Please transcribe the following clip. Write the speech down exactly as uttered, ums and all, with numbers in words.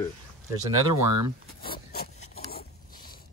There's another worm.